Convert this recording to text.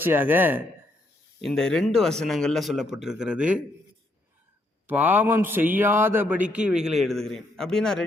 இந்த ரெண்டு வசனங்கள்ல சொல்லப்பட்டிருக்கிறது, பாவம் செய்யாதபடிக்கு இவைகளை எழுதுகிறேன். அப்படின்னா.